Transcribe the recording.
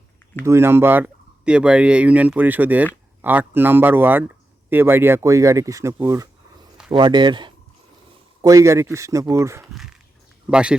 2 নম্বর Tebaria union পরিষদের 8 নম্বর word Tebaria Koigari Krishnapur ওয়ার্ডের কৈগাড়ি কৃষ্ণপুর বাসীর।